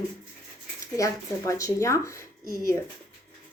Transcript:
Як це бачу я, і